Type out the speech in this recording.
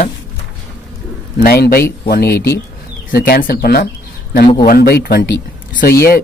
9 by 180. So cancel பண்ணால் நமக்கு 1 by 20. So A.